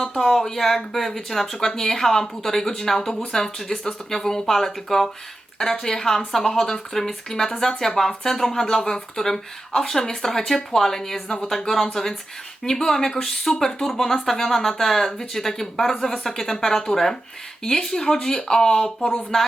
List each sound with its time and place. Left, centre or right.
0.0 s speech: centre
0.3 s speech: centre